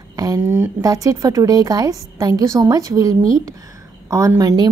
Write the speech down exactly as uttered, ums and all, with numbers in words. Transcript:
And that's it for today, guys. Thank you so much. We'll meet on Monday.